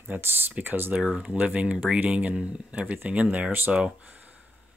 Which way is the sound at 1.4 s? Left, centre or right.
Right.